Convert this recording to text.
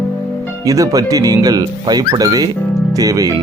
இது பற்றி நீங்கள் பயப்படவே தேவையில்லை.